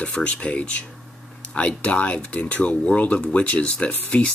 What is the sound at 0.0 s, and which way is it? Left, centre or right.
Speech, left.